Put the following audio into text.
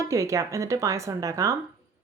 മാറ്റി വയ്ക്കാം. എന്നിട്ട് പായസം ഉണ്ടാക്കാം.